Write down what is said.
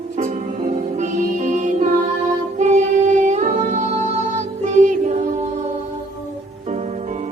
주님 앞에 엎드려.